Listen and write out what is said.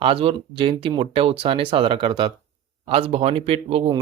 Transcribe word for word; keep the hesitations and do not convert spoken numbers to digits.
आजवर जयंती मोठ्या उत्साहाने साजरा करतात. आज भवानीपेठ व.